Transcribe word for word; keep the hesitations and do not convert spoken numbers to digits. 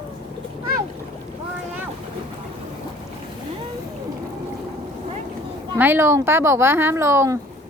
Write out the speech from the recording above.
ไม่พอแล้ว ไม่ลง ป้าบอกว่าห้ามลง